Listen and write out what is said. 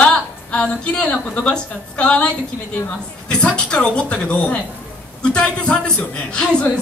綺麗な言葉しか使わないと決めています。で、さっきから思ったけど、はい、歌い手さんですよね。はい、そうです。